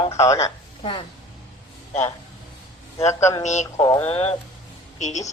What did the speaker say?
เขาน่ะ ค่ะ จ้ะ แล้วก็มีของผี